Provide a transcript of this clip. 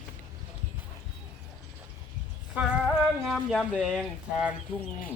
ฟ้างามยามแลงข้างทุ่ง